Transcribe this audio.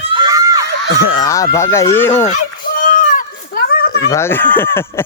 હા ભાગા, એ હું ભાગા.